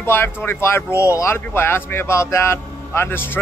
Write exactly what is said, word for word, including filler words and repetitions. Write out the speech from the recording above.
twenty-five twenty-five rule. A lot of people ask me about that on this trip.